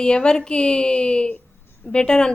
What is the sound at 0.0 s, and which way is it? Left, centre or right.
A woman's voice, left.